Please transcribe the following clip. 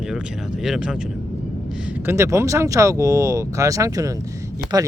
이렇게 놔도 여름 상추는. 근데 봄 상추하고 가을 상추는 이파리.